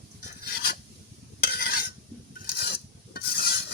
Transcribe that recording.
(no speech)